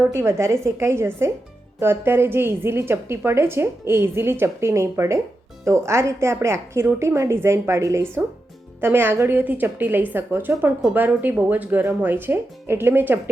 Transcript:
રોટી વધારે શેકાઈ જશે તો અત્યારે જે ઇઝીલી ચપટી પડે છે એ ઇઝીલી ચપટી નહીં પડે. તો આ રીતે આપણે આખી રોટીમાં ડિઝાઇન પાડી લઈશું. તમે આંગળીઓથી ચપટી લઈ શકો છો, પણ ખોબા રોટી બહુ જ ગરમ હોય છે એટલે મેં ચપટી.